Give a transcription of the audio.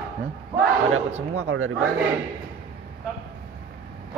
Hah? Nggak dapet semua kalau dari bawah.